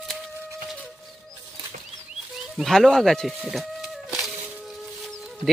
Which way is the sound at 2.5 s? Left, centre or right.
Centre.